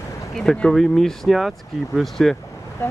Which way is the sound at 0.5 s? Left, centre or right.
Centre.